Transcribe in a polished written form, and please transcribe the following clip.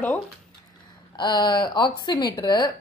ஆக்சிமீட்ரு.